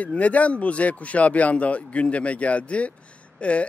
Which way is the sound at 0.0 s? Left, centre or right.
Left.